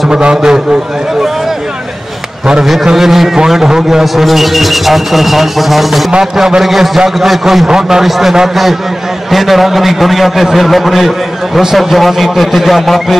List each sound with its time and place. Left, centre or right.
0.1 s a man's voice: right
2.6 s a man's voice: centre
4.0 s a man's voice: centre
7.6 s a man's voice: right
8.0 s a man's voice: centre